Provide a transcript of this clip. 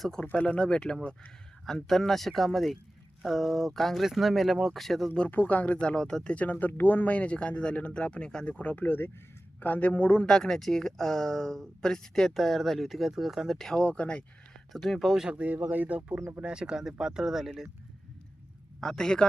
खुरपायला न भेटल्यामुळं आणि तणनाशकामध्ये काँग्रेस न मेल्यामुळं शेतात भरपूर काँग्रेस झाला होता. त्याच्यानंतर 2 महिन्याचे कांदे झाल्यानंतर आपण हे कांदे खुरपले होते. कांदे मोडून टाकण्याची परिस्थिती तयार झाली होती का कांदा ठेवावा का नाही. तर तुम्ही पाहू शकता, हे बघा, इथं पूर्णपणे असे कांदे पातळ झालेले आहेत. आता हे.